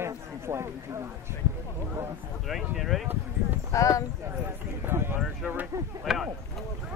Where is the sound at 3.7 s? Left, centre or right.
Left.